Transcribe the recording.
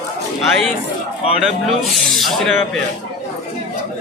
আইস, powder blue 80 টাকা pair.